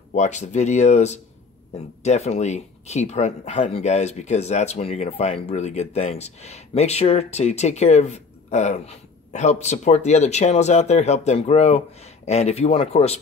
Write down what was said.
Watch the videos, and definitely keep hunting, guys, because that's when you're going to find really good things. Make sure to take care of, help support the other channels out there, help them grow. And if you want to correspond